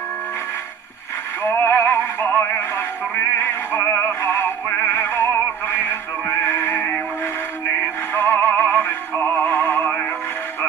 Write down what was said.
Down by the stream where the willow trees dream, 'neath starry sky.